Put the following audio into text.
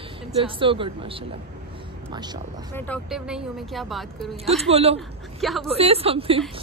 That's so good, माशाल्लाह माशाल्लाह। मैं टॉकटिव नहीं हूँ, मैं क्या बात करूँ यार? कुछ बोलो। क्या बोलूं? Say something.